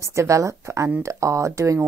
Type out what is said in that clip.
Develop and are doing all